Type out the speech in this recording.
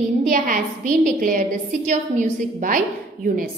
India has been declared the city of music by UNESCO.